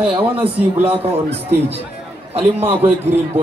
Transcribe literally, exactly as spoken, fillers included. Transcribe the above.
Hey, I wanna see Blacka on stage. Alima ko grill boy.